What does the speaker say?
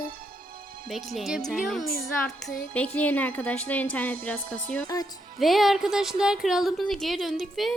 Bekleyin internet. Gidebiliyor muyuz artık? Bekleyin arkadaşlar, internet biraz kasıyor. Aç. Ve arkadaşlar, krallığımıza geri döndük ve